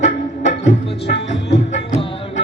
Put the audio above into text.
కృప చూపువాడా.